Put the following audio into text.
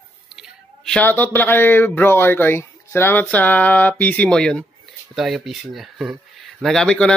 Shoutout pala kay Bro Koy Koy. Salamat sa PC mo yun. Ito ay yung PC niya. Nagamit ko na.